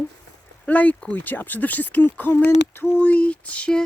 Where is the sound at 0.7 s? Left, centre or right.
Centre.